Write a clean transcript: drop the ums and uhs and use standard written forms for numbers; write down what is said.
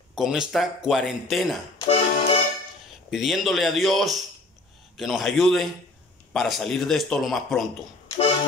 Con esta cuarentena, pidiéndole a Dios que nos ayude para salir de esto lo más pronto.